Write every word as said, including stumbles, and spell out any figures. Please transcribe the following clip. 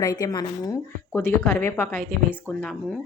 ఇప్పుడైతే మనము కొద్దిగా కరివేపాకు అయితే వేసుకుందాము.